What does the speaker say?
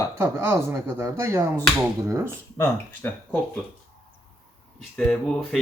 Tabii ağzına kadar da yağımızı dolduruyoruz. Ha işte koptu. İşte bu.